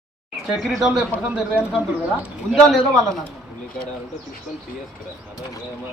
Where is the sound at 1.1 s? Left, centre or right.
Left.